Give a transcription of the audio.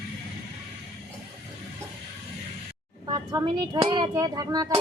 5-6 minute হয়ে গেছে, ঢাকনাটা।